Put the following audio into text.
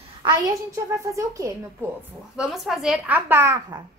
Aí, a gente já vai fazer o quê, meu povo? Vamos fazer a barra.